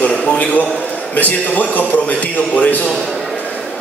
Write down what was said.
Con el público. Me siento muy comprometido por eso.